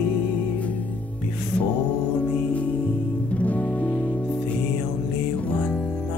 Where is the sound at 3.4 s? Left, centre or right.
Left.